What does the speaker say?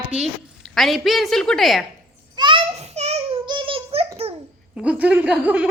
ती आणि पेन्सिल कुठे आहे? गुतून का गुम?